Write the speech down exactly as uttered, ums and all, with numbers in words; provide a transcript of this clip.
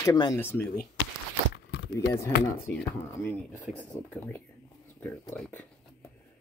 Recommend this movie. If you guys have not seen it, hold on, I'm gonna need to fix this lip cover here. There's like.